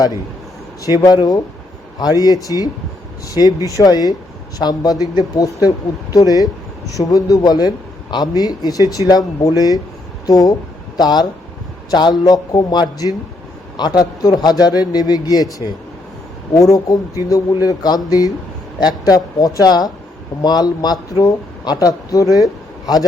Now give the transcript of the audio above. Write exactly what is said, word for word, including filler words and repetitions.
গাড়ি। সেবারও হারিয়েছি। সে বিষয়ে সাংবাদিকদের প্রশ্নের উত্তরে শুভেন্দু বলেন, আমি এসেছিলাম বলে তো তার চার লক্ষ মার্জিন আটাত্তর হাজারে নেমে গিয়েছে। ওরকম তৃণমূলের কান্দির একটা পচা মাল মাত্র আটাত্তর হাজার।